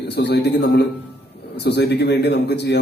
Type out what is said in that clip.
സൊസൈറ്റിക്ക് വേണ്ടി നമുക്ക് ചെയ്യാൻ.